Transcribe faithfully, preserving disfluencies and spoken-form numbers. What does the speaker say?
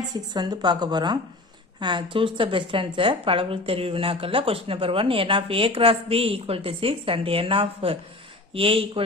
Six வந்து பார்க்க போகிறோம். Choose the best answer. பலவுள் தெரிவு வினாக்களில் question number one, n of A cross B equal to six and n of A equal.